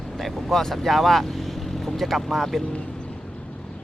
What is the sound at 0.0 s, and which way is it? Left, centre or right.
Speech, centre.